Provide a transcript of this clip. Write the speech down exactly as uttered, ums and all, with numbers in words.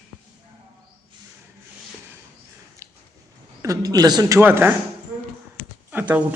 लसूण ठेवू आता. आता. उठ.